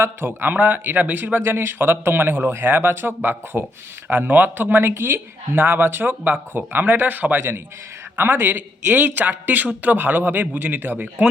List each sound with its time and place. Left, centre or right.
0.0 s speech: right